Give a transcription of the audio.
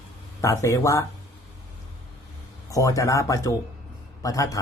Tasseva gocarapaccupaddaṭṭhānaṃ.